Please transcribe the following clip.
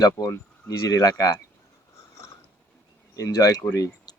যাপন, নিজের এলাকা এনজয় করি।